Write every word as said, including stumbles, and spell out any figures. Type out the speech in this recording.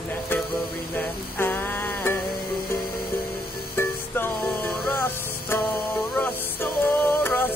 Every night. Stora, stora, stora.